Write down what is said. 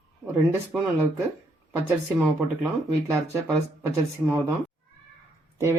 ஒரு 2 ஸ்பூன் அளவுக்கு பச்சரிசி மாவு போட்டுக்கலாம். வீட்டில் அரைச்ச பச்சரிசி மாவு தான்.